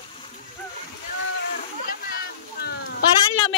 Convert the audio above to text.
Parang ang lamig.